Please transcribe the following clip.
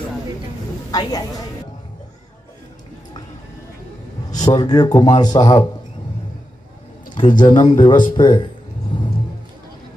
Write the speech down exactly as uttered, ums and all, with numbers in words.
आइए आइए। स्वर्गीय कुमार साहब के जन्म दिवस पे।